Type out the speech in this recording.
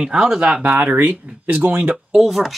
Out of that battery is going to overpower.